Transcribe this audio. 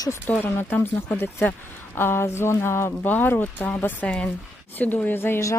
Сторону, там знаходиться зона бару та басейн. Сюди заїжджали.